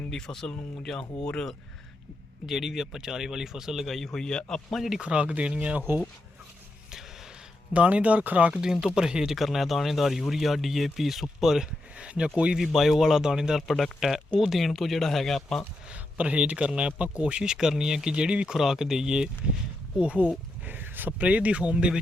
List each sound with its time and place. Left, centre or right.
0.1 s a man's voice: centre
2.5 s a man's voice: centre
3.9 s a man's voice: centre
4.9 s speech: centre
7.7 s speech: right
8.6 s speech: centre
11.9 s speech: centre
12.5 s speech: centre
15.9 s a man's voice: centre
20.7 s speech: right